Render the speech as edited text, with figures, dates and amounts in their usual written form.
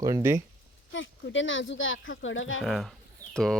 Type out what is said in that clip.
कोणती? कुठे नाजूक आहे, अख्खा कडक आहे. हा तो.